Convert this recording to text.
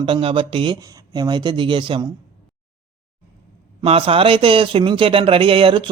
ఉంటాం కాబట్టి మేమైతే దిగేసాము. మా సార్ అయితే స్విమ్మింగ్ చేయడానికి రెడీ అయ్యారు.